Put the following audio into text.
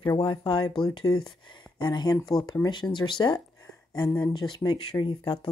Your Wi-Fi, Bluetooth, and a handful of permissions are set, and then just make sure you've got the